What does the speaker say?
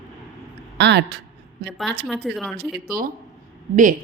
8 ને 5માંથી 3 જાય તો 2.